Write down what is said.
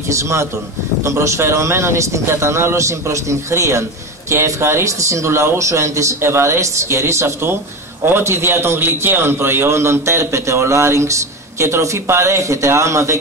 Γλυκισμάτων, των προσφερομένων εις την κατανάλωση προς την χρίαν και ευχαρίστησιν του λαού σου εν της ευαρέστης καιρής αυτού, ότι δια των γλυκαίων προϊόντων τέρπεται ο λάρυγξ και τροφή παρέχεται άμα δε.